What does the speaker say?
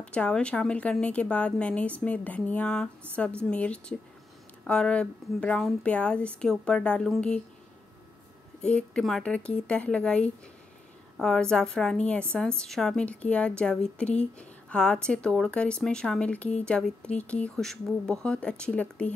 चावल शामिल करने के बाद मैंने इसमें धनिया, सब्ज़ मिर्च और ब्राउन प्याज इसके ऊपर डालूँगी। एक टमाटर की तह लगाई और ज़ाफ़रानी एसेंस शामिल किया। जावित्री हाथ से तोड़कर इसमें शामिल की। जावित्री की खुशबू बहुत अच्छी लगती है।